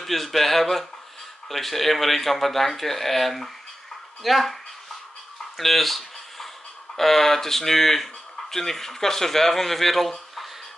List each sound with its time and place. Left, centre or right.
0.0 s speech: centre
5.6 s a sound: centre
7.0 s speech: centre